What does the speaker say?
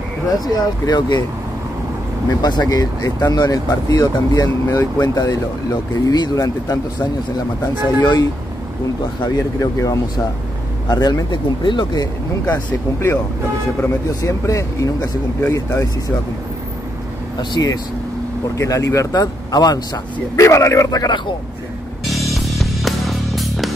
Gracias. Creo que me pasa que estando en el partido también me doy cuenta de lo que viví durante tantos años en La Matanza y hoy junto a Javier creo que vamos a realmente cumplir lo que nunca se cumplió, lo que se prometió siempre y nunca se cumplió, y esta vez sí se va a cumplir. Así es, porque la libertad avanza. Siempre. ¡Viva la libertad, carajo! Siempre.